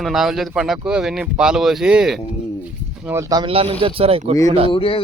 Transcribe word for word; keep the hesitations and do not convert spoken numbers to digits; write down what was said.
నాగుల చవితి పండగకు అవన్నీ పాలు పోసి వాళ్ళు తమిళనాడు నుంచి వచ్చారు అవి కొట్టుకుంటా. మీరు.